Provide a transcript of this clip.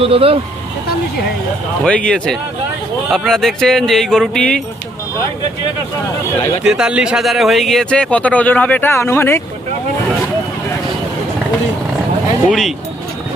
দাদা হয়ে গিয়েছে। আপনারা দেখছেন যে এই গরুটি 43,000-এ হয়ে গিয়েছে। কতটা ওজন হবে এটা আনুমানিক? 20।